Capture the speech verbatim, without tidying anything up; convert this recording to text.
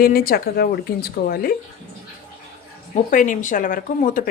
దీన్ని చక్కగా ఉడికించుకోవాలి. ముప్పై నిమిషాల వరకు మూత.